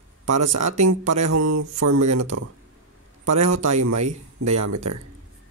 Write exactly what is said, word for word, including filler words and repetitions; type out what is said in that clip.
Para sa ating parehong formula na to, pareho tayo may diameter.